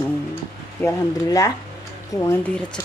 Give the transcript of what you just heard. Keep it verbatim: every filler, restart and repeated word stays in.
Ya alhamdulillah ki wong duwe rezeki.